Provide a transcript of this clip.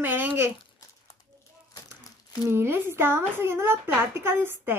Merengue. Mire, si estábamos oyendo la plática de usted.